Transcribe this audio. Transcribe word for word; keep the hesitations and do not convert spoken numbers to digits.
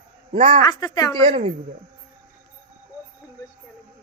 না। আস্তে আস্তে। তুই তো এরমই ঘুরে।